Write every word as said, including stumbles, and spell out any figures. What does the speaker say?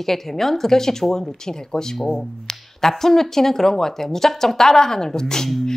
되면 그것이 좋은 루틴이 될 것이고 음. 나쁜 루틴은 그런 것 같아요. 무작정 따라하는 루틴. 음.